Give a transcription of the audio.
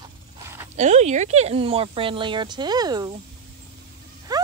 Oh, you're getting more friendlier too. Hi,